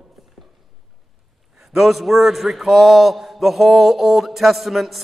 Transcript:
Those words recall the whole Old Testament.